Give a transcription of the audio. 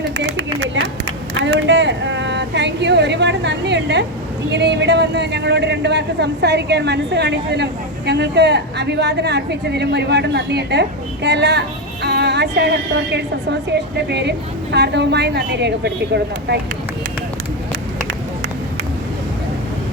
ഉദ്ദേശിക്കുന്നില്ല. അതുകൊണ്ട് thank you, ഒരുപാട് നന്ദിയുണ്ട്. ഇങ്ങനെ ഇവിടെ വന്ന് ഞങ്ങളോട് രണ്ട് വാക്ക് സംസാരിക്കാൻ മനസ്സ് കാണിച്ചതിനും ഞങ്ങൾക്ക് അഭിവാദനം അർപ്പിച്ചതിനും ഒരുപാട് നന്ദിയുണ്ട്. കേരള ആശാ ഹെൽത്ത് വർക്കേഴ്സ് അസോസിയേഷന്റെ പേരിൽ ഹാർദവമായി നന്ദി രേഖപ്പെടുത്തിക്കൊള്ളുന്നു. Thank you.